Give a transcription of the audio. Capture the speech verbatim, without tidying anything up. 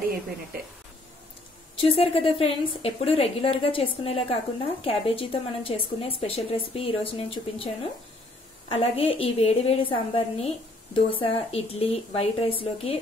అయిపోయినట్టే. చూసారు కదా ఫ్రెండ్స్, ఎప్పుడు రెగ్యులర్గా చేసుకునేలా కాకుండా క్యాబేజీతో మనం చేసుకునే స్పెషల్ రెసిపీ ఈరోజు నేను చూపించాను. అలాగే ఈ వేడి వేడి సాంబార్ని దోశ, ఇడ్లీ, వైట్ రైస్లోకి.